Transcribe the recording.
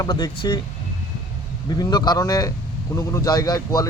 আমরা দেখছি বিভিন্ন কারণে কোনো কোনো জায়গায় কোয়ালিটি।